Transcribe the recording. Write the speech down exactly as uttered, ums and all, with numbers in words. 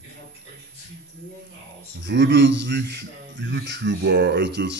Ihr habt euch Figuren ausgedacht. Würde sich YouTuber als